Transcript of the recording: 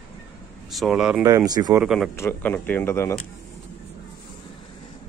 സോളാറിന്റെ MC4 connector connect ചെയ്യേണ്ടതാണ്.